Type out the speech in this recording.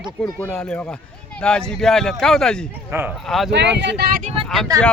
कोण कोण आले बघा. दाजी बी आल्यात का हो दाजी? अजून आमची.